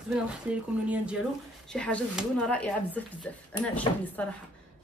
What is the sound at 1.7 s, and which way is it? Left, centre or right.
A woman's voice, centre.